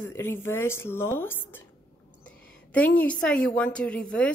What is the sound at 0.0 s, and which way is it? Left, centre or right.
A woman's voice, centre.